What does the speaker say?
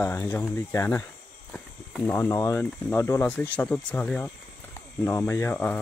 Zoo li cas na. No dua los xwb tsis tau tuaj txog li os. No mas yog.